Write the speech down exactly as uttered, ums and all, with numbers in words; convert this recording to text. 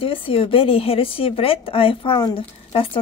Introduce you very healthy bread I found last.